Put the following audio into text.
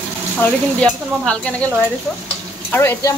হালধিখিনি দিয়াৰ পিছত মই ভালকৈ এনেকৈ লৰাই দিছোঁ। আৰু এতিয়া।